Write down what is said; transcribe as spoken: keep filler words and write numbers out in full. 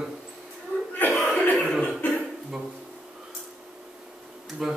B. B.